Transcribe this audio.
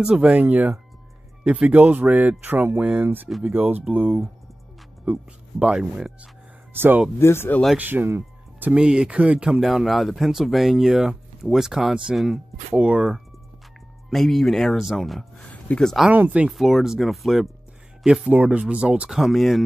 Pennsylvania, if it goes red, Trump wins. If it goes blue, oops, Biden wins. So this election, to me, it could come down to either Pennsylvania, Wisconsin, or maybe even Arizona. Because I don't think Florida's going to flip if Florida's results come in.